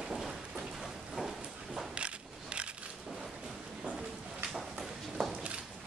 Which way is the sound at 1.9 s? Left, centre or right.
Right.